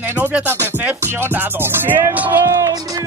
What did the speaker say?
De novia estás decepcionado. ¡Tiempo! Un ruido.